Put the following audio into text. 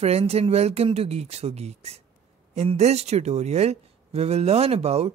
Friends, and welcome to GeeksforGeeks. In this tutorial, we will learn about